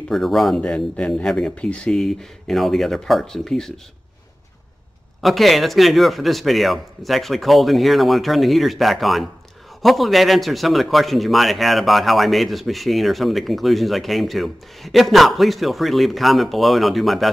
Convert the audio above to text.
To run than having a PC and all the other parts and pieces. Okay, that's going to do it for this video. It's actually cold in here and I want to turn the heaters back on. Hopefully that answered some of the questions you might have had about how I made this machine or some of the conclusions I came to. If not, please feel free to leave a comment below and I'll do my best.